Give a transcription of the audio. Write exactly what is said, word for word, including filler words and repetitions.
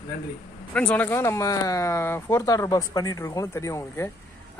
நன்றி ஃப்ரெண்ட்ஸ், வணக்கம். நம்ம fourth order box பண்ணிட்டு இருக்கோம்னு தெரியும் உங்களுக்கு.